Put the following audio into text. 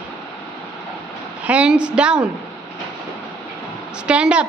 Hands down. Stand up.